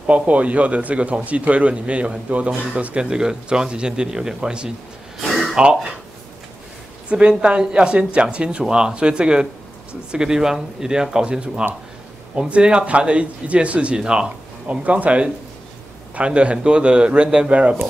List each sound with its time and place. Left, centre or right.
0.0 s a man's voice: right
5.2 s a sound: centre
5.6 s a man's voice: centre
7.1 s a man's voice: right